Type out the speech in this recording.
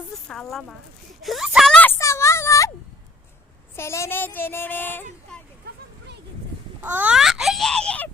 Hızlı sallama. Hızlı sallarsa valla. Seleme deneme. Aa, öleyim.